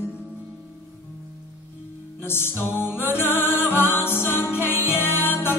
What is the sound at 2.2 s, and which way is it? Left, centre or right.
Music, left.